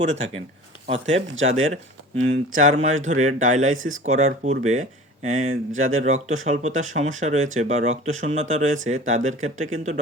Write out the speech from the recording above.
করে থাকেন। অতএব যাদের 4 মাস ধরে ডায়ালাইসিস করার পূর্বে যাদের রক্ত স্বল্পতার সমস্যা রয়েছে বা রক্তশূন্যতা রয়েছে, তাদের ক্ষেত্রে কিন্তু।